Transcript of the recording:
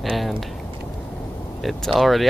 And it's already